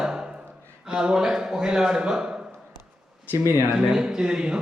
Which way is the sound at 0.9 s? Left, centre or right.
Centre.